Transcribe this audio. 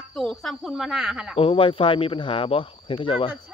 ตู่ซ้ำคุณมาหน้าหั่นล่ะ โอ้ Wi-Fi มีปัญหาบ่เห็นเขาจะว่า น่าจะใช